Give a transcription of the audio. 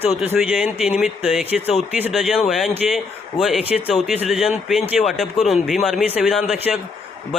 34वी जयंती निमित्त 134 डझन वह्यांचे व 134 डझन पेनचे वाटप करून भीम आर्मी संविधान रक्षक.